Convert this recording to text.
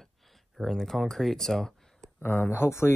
or in the concrete. So hopefully